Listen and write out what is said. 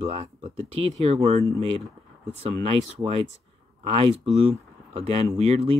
Black. But the teeth here were made with some nice whites, eyes blue. Again, weirdly,